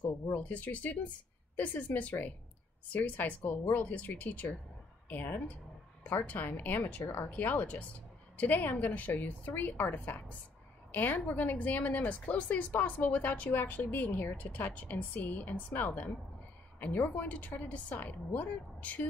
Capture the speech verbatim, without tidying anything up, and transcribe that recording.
School World History students. This is Miss Ray, Ceres High School World History teacher and part-time amateur archaeologist. Today I'm going to show you three artifacts, and we're going to examine them as closely as possible without you actually being here to touch and see and smell them. And you're going to try to decide what are two